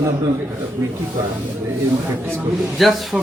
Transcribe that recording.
আপনি কি করেন, প্র্যাকটিস করেন? Just for.